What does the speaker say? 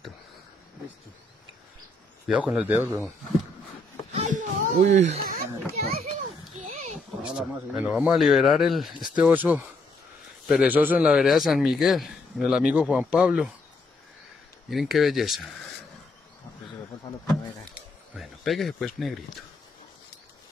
Listo. Cuidado con los dedos, weón. Uy, uy. Listo. Bueno, vamos a liberar este oso perezoso en la vereda San Miguel, con el amigo Juan Pablo. Miren qué belleza. Bueno, péguese pues, negrito.